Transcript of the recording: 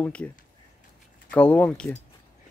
Колонки.